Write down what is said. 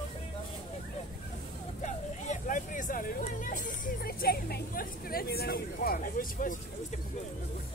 L-ai prins, Ale, nu? Ce ai mei? Ai văzut ce faci? Uite.